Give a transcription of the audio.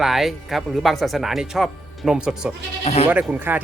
ลายครับหรือบางศาสนานี่ชอบนมสดๆถือว่าได้คุณค่า